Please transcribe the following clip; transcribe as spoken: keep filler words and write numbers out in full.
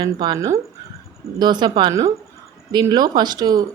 పాను, దోశ పాను. దీనిలో ఫస్ట్.